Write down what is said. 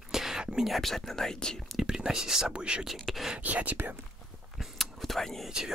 Меня обязательно найди и приноси с собой еще деньги. Я тебе вдвойне эти.